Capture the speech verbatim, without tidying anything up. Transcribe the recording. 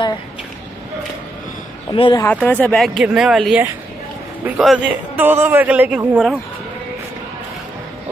मेरे हाथ में से बैग गिरने वाली है because ये दो दो बैग लेके घूम रहा हूँ।